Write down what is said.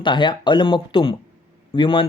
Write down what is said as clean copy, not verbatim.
ह्या अल मक्तूम विमान.